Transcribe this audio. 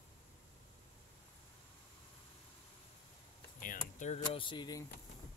And third row seating.